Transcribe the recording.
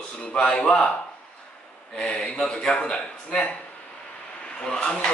する場合は、今と逆になりますね。この網の